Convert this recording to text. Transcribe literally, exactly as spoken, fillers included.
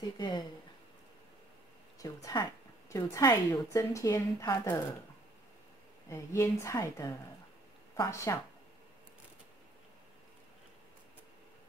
这个韭菜，韭菜有增添它的呃腌菜的发酵。